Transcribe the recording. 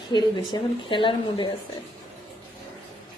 খেলবে, সে এখন খেলার মুডে আছে।